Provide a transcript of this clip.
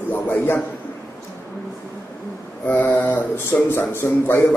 劉慧欣，信神信鬼。